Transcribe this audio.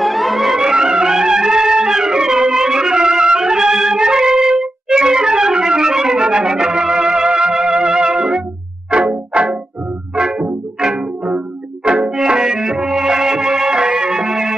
(no speech)